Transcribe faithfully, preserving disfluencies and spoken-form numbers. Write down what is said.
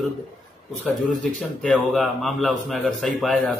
उसका जुरिस्डिक्शन तय होगा। मामला उसमें अगर सही पाया जाता।